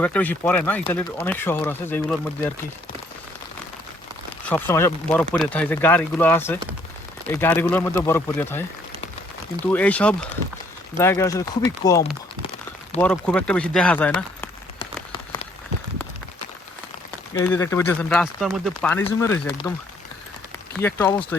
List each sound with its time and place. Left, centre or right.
0.0 s speech: centre
4.4 s speech: centre
13.0 s a sound: centre
17.4 s speech: centre
20.8 s speech: centre